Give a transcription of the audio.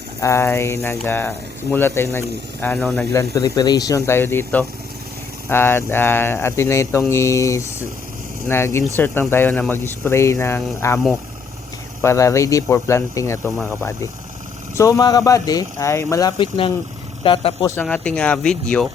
Ay simula tayo nag land preparation tayo dito. At atin na itong is nag-insert lang tayo na mag-spray ng amo para ready for planting na to, mga kabady. So mga kabady, ay malapit nang tatapos ang ating video.